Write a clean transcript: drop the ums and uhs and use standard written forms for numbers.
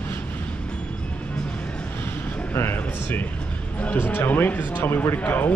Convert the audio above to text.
All right, let's see. Does it tell me? Does it tell me where to go?